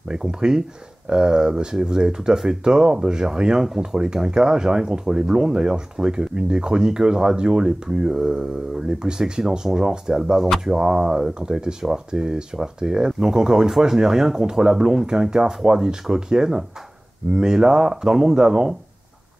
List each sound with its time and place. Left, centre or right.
0.1 s speech: centre